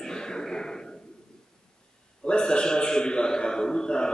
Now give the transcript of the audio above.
A vesztes első világháború után.